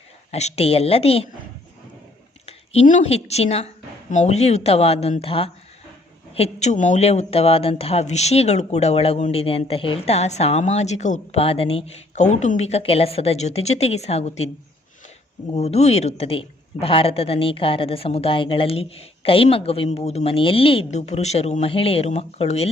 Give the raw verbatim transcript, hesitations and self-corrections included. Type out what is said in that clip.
ಅಷ್ಟೇ ಅಲ್ಲದೆ ಇನ್ನೂ ಹೆಚ್ಚಿನ ಮೌಲ್ಯಯುತವಾದಂತಹ ಹೆಚ್ಚು ಮೌಲ್ಯಯುತವಾದಂತಹ ವಿಷಯಗಳು ಕೂಡ ಒಳಗೊಂಡಿದೆ ಅಂತ ಹೇಳ್ತಾ, ಸಾಮಾಜಿಕ ಉತ್ಪಾದನೆ ಕೌಟುಂಬಿಕ ಕೆಲಸದ ಜೊತೆ ಜೊತೆಗೆ ಸಾಗುತ್ತಿರುವುದೂ ಇರುತ್ತದೆ. ಭಾರತದ ನೇಕಾರರ ಸಮುದಾಯಗಳಲ್ಲಿ ಕೈಮಗ್ಗವೆಂಬುದು ಮನೆಯಲ್ಲೇ ಇದ್ದು ಪುರುಷರು, ಮಹಿಳೆಯರು, ಮಕ್ಕಳು.